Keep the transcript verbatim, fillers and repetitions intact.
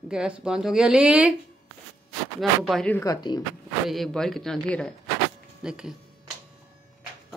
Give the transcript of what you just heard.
Gas बंद हो गया। अली, मैं आपको बाहर दिखाती हूँ, ये बाहर कितना अंधेरा है, देखें।